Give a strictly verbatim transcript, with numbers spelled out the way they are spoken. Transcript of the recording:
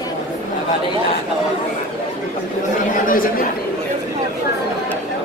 Và đây là.